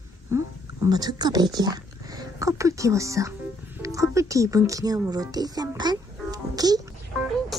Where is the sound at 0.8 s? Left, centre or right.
Centre.